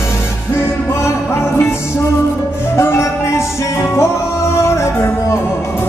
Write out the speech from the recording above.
Fill my heart with song and let me sing forevermore.